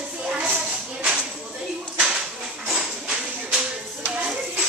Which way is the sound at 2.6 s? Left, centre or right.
Centre.